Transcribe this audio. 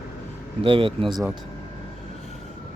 9 назад.